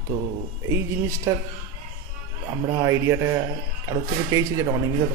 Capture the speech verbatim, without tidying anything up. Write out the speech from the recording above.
তো এই জিনিসটার আমরা আইডিয়াটা কারোর থেকে পেয়েছি, যেটা অনিমিতা।